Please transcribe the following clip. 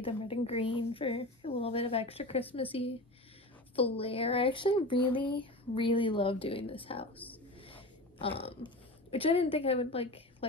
Them red and green for a little bit of extra Christmassy flair. I actually really, really love doing this house. Which I didn't think I would like.